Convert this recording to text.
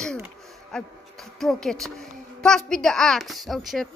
I broke it. Pass me the axe. Oh, Chip.